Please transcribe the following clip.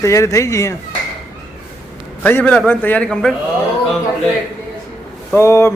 તૈયારી થઈ ગઈ, થઈ ગઈ પેલા લાડવાની તૈયારી કમ્પ્લીટ. તો.